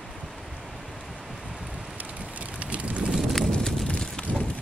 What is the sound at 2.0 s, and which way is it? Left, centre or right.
Vehicle, right.